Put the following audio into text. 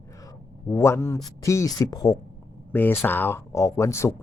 วันที่ 16 เมษาออกวันศุกร์